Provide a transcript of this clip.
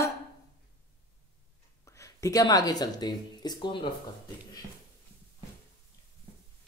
ठीक है, हम आगे चलते हैं, इसको हम रफ करते हैं।